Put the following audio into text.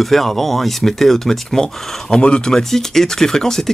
Le faire avant, hein, il se mettait automatiquement en mode automatique et toutes les fréquences étaient